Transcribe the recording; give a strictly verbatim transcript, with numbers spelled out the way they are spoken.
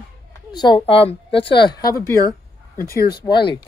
So um, let's uh, have a beer and cheers, Wiley.